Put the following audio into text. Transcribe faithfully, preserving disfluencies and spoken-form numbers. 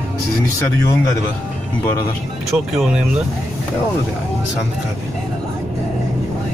Sizin işler yoğun galiba bu aralar. Çok yoğun hem de. Ne olur ya, insanlık hali.